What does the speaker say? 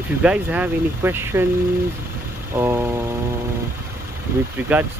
If you guys have any questions or with regards